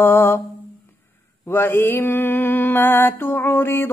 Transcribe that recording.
وإما تعرضن.